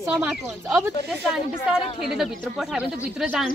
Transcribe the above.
समाएको हुन्छ। अब त्यसलाई अनि बिस्तारै ठेलेर भित्र पठायो भने त भित्र जान्छ।